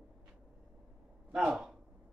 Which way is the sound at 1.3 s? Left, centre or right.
Centre.